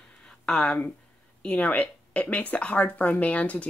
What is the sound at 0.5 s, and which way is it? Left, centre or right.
Speech, centre.